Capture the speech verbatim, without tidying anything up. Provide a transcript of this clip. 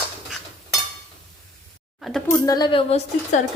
आता पुरणाला व्यवस्थित.